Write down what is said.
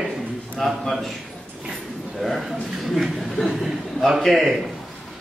Not much there. Okay.